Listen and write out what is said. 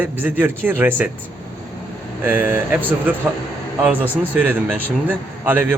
Bize diyor ki reset. F04 arızasını söyledim ben şimdi. Alev yok.